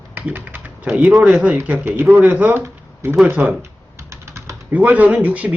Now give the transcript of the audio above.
자, 1월에서 이렇게 할게요. 1월에서 6월 전. 6월 전은 62.